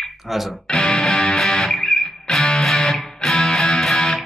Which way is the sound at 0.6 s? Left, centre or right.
Left.